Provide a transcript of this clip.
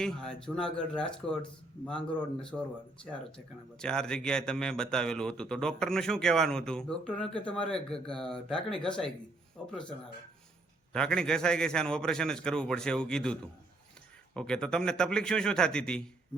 હા, જુનાગઢ, રાજકોટ, માંગરોળ ને સોરવાડ, ચાર ઠેકાણા બધા. ચાર જગ્યાએ તમે બતાવેલું હતું, તો ડૉક્ટરનું શું કહેવાનું હતું? ડૉક્ટરને કે તમારે ઢાંકણી ઘસાઈ ગઈ, ઓપરેશન આવે. ઢાંકણી ઘસાઈ ગઈ છે, આનું ઓપરેશન જ કરવું પડશે એવું કીધું હતું. ઓકે, તો તમને તકલીફ શું શું થતી હતી?